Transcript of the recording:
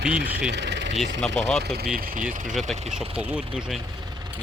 Більші, є набагато більші, є вже такі, що полоть дуже.